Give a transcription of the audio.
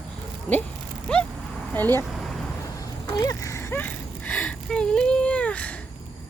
นี่ ใครเรียก ใครเรียก ใครเรียก